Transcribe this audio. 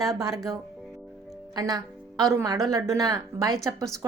ಭಾರ್ಗವ್. ಅಣ್ಣ, ಅವರು ಮಾಡೋ ಲಡ್ಡುನ ಬಾಯಿ ಚಪ್ಪರ್ಸ್ಕೊಂಡು.